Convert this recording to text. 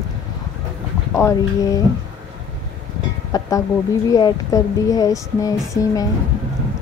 और ये पत्ता गोभी भी ऐड कर दी है इसने इसी में।